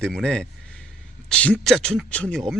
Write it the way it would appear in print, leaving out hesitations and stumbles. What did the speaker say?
때문에 진짜 천천히.